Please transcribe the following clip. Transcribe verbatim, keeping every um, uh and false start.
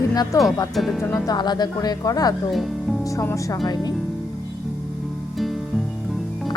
না তো বাচ্চাদের জন্য তো আলাদা করে করা, তো সমস্যা হয়নি।